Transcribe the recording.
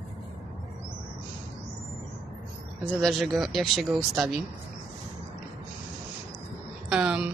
Zależy go, jak się go ustawi.